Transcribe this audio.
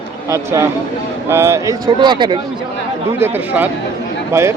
আচ্ছা, এই ছোট আকারের দুই দাঁতের সার ভাইয়ের।